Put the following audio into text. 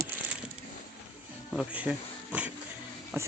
Вообще.